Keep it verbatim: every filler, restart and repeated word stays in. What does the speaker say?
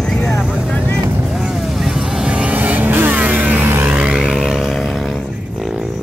(no speech)